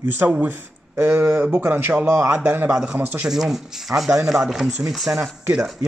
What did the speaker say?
يسوف، بكره ان شاء الله، عدى علينا بعد 15 يوم، عدى علينا بعد 500 سنة كده.